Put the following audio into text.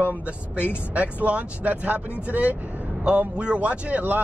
From the SpaceX launch that's happening today. We were watching it live.